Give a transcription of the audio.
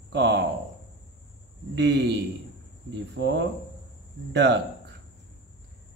Cow. D. D for duck.